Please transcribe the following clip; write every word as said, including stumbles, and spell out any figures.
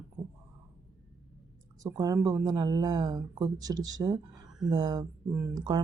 இருக்கும். ஸோ குழம்பு வந்து நல்லா கொதிச்சிடுச்சு. இந்த குழம்பு.